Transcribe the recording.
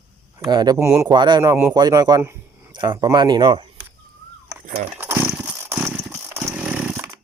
เดี๋ยวผมหมุนขวาได้เนาะหมุนขวาจักหน่อยก่อน ประมาณนี้เนาะ